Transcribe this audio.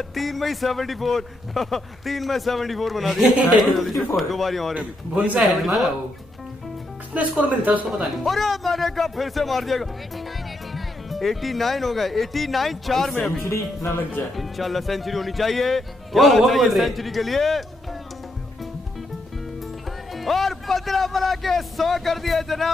3 में 74, 3 में 74 बना दिए। दो बारी और अभी। बोनसाई है तुम्हारा वो। कितना स्कोर मिलता है उसको पता नहीं। अरे मैंने कहा फिर से मार दिया। 89 हो गए, 89 4 में अभी। सेंचुरी ना लग जाए। इंशाल्लाह सेंचुरी होनी चाहिए। चाहिए सेंचुरी के लिए। और 15 बना के 100 कर दिए जनाब।